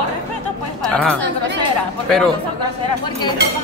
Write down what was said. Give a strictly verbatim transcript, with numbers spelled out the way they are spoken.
Respeto, pues, para Ajá. no ser grosera. Porque Pero- no soy grosera. Porque